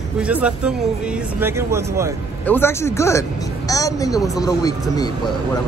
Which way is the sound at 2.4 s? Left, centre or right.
Centre.